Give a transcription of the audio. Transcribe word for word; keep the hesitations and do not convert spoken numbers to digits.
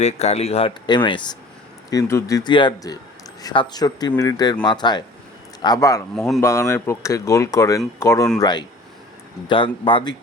Kalighat MS. কিন্তু দ্বিতীয়ার্ধে সাতষট্টি মিনিটের মাথায় আবার মোহনবাগানের পক্ষে গোল করেন করণ রায়। বাঁদিক।